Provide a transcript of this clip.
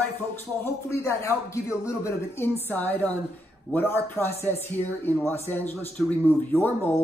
All right, folks, well, hopefully that helped give you a little bit of an insight on what our process here in Los Angeles to remove your mold.